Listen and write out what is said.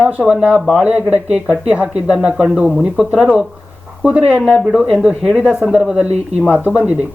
ಅಂಶವನ್ನ ಬಾಳೆಯ ಗಿಡಕ್ಕೆ ಕಟ್ಟಿ ಹಾಕಿದ್ದನ್ನ ಕಂಡು ಮುನಿಪುತ್ರರು ಕುದುರೆಯನ್ನ ಬಿಡು ಎಂದು ಹೇಳಿದ ಸಂದರ್ಭದಲ್ಲಿ ಈ ಮಾತು ಬಂದಿದೆ.